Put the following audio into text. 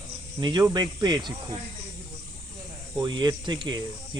নিজেও বেগ পেয়েছি খুব ওই এর থেকে।